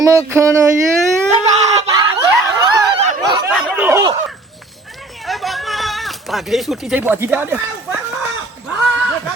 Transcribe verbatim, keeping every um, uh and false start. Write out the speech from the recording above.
મખણ એ. પાઘડી છૂટી જઈ, બોધી દેવા દે.